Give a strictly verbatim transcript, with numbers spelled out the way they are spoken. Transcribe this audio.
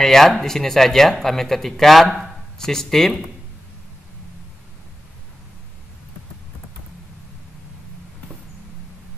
Di sini saja kami ketikkan sistem.